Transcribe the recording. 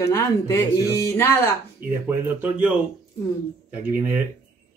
Impresionante. Y nada. Y después el Dr. Joe, que aquí viene.